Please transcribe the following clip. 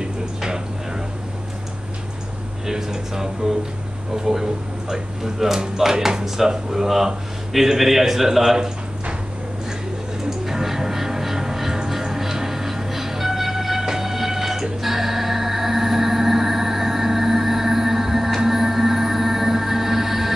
The surrounding area. Here's an example of what we like with lighting and stuff, what we want our music video to look like. Let's get this.